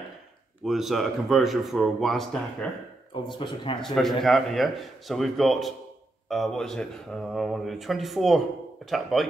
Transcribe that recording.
Was a conversion for Wazdakka. Oh, the special character. Special character, yeah. So we've got, what is it? I want to do 24 attack bike.